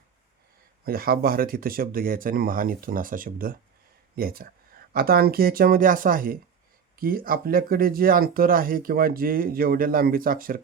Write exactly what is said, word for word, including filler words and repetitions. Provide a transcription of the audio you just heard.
म्हणजे हा भारत इथं शब्द घ्यायचा आणि महान इथून असा शब्द घ्यायचा. आता आणखी ह्याच्यामध्ये असं आहे की आपल्याकडे जे अंतर आहे किंवा जे जेवढ्या लांबीचं अक्षर.